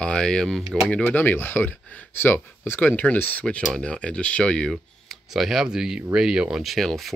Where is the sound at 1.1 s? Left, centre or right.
Left.